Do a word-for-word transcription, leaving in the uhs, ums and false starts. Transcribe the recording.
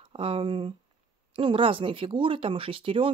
Ну, разные фигуры, там и шестеренки.